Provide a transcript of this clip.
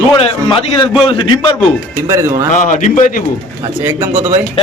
মাদি কে বলছে ডিম পারবো। ডিম পারে দেবো না? হ্যাঁ হ্যাঁ, ডিম পাই দিব। আচ্ছা, একদম কত ভাই?